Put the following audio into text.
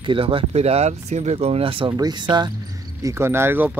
que los va a esperar siempre con una sonrisa y con algo.